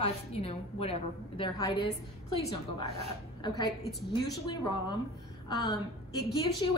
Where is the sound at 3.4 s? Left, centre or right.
Centre.